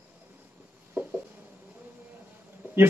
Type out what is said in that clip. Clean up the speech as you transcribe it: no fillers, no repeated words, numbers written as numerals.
ये।